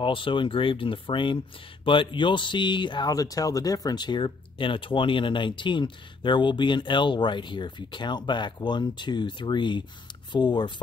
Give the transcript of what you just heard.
Also engraved in the frame. But you'll see how to tell the difference here in a 20 and a 19. There will be an L right here. If you count back 1, 2, 3, 4,